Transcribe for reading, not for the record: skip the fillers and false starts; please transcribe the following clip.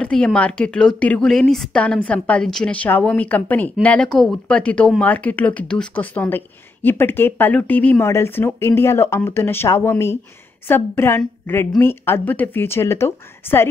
భారతీయ మార్కెట్లో తిరుగులేని స్థానం సంపాదించిన షావోమీ కంపెనీ నెలకో ఉత్పత్తితో మార్కెట్లోకి దూసుకొస్తోంది. ఇప్పటికే పలు టీవీ మోడల్స్ను ఇండియాలో అమ్ముతున్న Xiaomi sub brand Redmi అద్భుత ఫీచర్లతో.